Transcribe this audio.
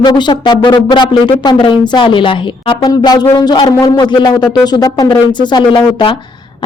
बघू शकता, बरोबर आपल्या इथे 15 इंच आलेला आहे. आपण ब्लाऊज वरून जो आर्महोल मोजलेला होता तो सुद्धा 15 इंच आलेला होता.